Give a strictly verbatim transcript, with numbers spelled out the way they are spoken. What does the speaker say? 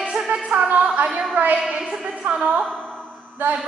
Into the tunnel, on your right, into the tunnel. The